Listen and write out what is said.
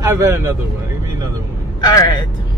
I've had another one. Give me another one. All right.